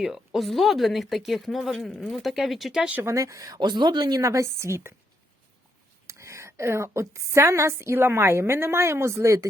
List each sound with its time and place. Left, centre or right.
0.3 s speech: centre
3.0 s speech: right
4.2 s a woman's voice: right
6.1 s a woman's voice: right